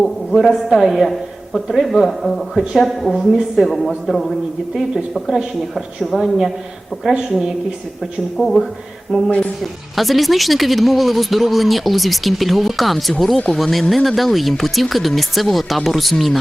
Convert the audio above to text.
Виростає потреба хоча б в місцевому оздоровленні дітей, тобто покращення харчування, покращення якихось відпочинкових моментів. А залізничники відмовили в оздоровленні лозівським пільговикам. Цього року вони не надали їм путівки до місцевого табору «Зміна».